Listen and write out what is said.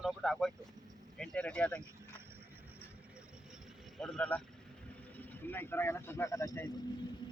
ಹೋಗ್ಬಿಟ್ಟು ಆಗೋಯ್ತು, ಎಂಟೆ ರೆಡಿ ಆದಂಗೆ. ನೋಡಿದ್ರಲ್ಲ, ಸುಮ್ಮನೆ ಈ ಥರ ಎಲ್ಲ ತಗ್ಲಾಕೋದು ಅಷ್ಟೇ ಇದು.